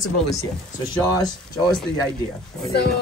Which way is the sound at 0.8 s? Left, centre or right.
Centre.